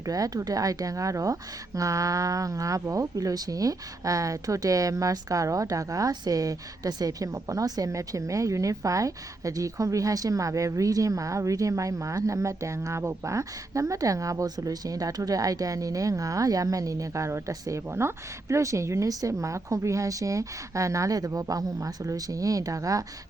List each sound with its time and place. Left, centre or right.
0.0 s speech: right